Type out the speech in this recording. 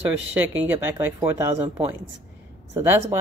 or Schick and you get back like 4,000 points. So that's why.